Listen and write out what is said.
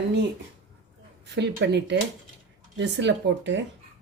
தண்ணி ஃபில் பண்ணிவிட்டு விசிலை போட்டு.